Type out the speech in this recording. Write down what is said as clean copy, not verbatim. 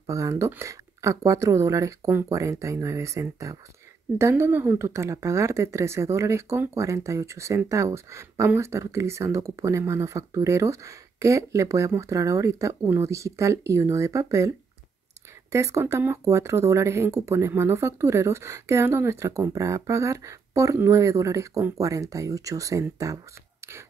Pagando a $4.49, dándonos un total a pagar de $13.48. Vamos a estar utilizando cupones manufactureros que les voy a mostrar ahorita, uno digital y uno de papel. Descontamos $4 en cupones manufactureros, quedando nuestra compra a pagar por $9.48.